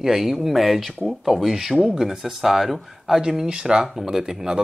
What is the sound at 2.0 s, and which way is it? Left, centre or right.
Speech, centre.